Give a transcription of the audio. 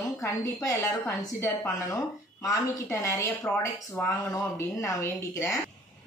கண்டிப்பாக எல்லாரும் கன்சிடர் பண்ணணும். மாமி கிட்ட நிறைய ப்ராடக்ட்ஸ் வாங்கணும் அப்படின்னு நான் வேண்டிக்கிறேன்.